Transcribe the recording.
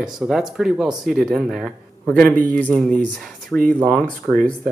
So that's pretty well seated in there. We're going to be using these three long screws.